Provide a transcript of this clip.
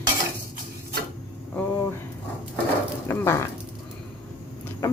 โอ้ย ลำบาก